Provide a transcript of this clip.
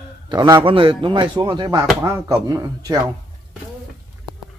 Thảo nào có người hôm nay xuống là thấy bà khóa cổng treo.